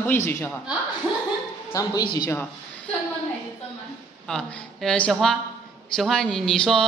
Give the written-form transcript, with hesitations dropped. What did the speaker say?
不一起去哈。咱们不一起去哈。啊，小花，小花，你说。